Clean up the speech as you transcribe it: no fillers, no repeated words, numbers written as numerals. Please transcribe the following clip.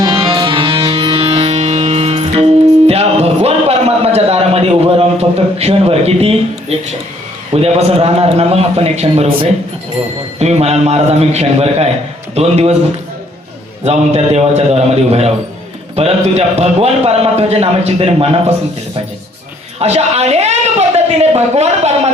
त्या भगवान परमात्माच्या दारामध्ये उभं राहून फक्त क्षणभर, किती? एक क्षण. उद्यापासून राहणार ना मग आपण एक क्षणभर उभे? तुम्ही म्हणाल, महाराज, आम्ही क्षणभर काय, 2 दिवस जाऊन त्या देवाच्या द्वारामध्ये उभे राहू. परंतु त्या भगवान परमात्म्याचे नामचिंतन मनापासून केले पाहिजे. अशा अनेक पद्धतीने भगवान परमात्मा.